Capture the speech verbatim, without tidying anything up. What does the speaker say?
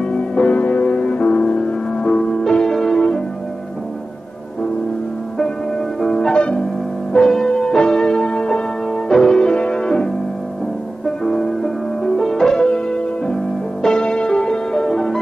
(no speech)